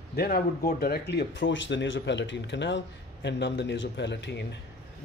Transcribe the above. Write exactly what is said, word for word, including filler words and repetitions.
Then I would go directly approach the nasopalatine canal and numb the nasopalatine.